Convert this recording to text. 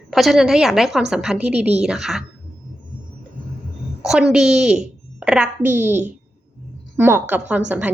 เพราะฉะนั้นถ้าอยากได้ความสัมพันธ์ที่ดีๆนะคะ คนดีรักดี เหมาะกับความสัมพันธ์